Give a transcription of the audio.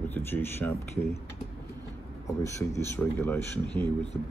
With the G sharp key. Obviously this regulation here with the